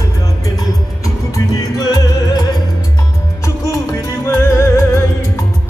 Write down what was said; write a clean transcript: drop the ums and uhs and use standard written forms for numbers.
Bịa kene Chukwu bi n'igwe, Chukwu bi n'igwe.